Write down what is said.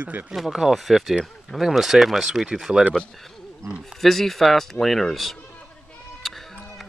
I don't know if I'll call it 50. I think I'm going to save my sweet tooth for later, but Fizzy Fast Laners.